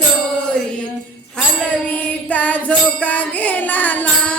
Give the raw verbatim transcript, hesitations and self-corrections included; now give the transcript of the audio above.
दोरी, हलविता झोका गेला.